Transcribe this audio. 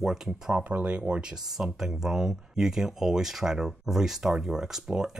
working properly or just something wrong, you can always try to restart your ExplorEnz.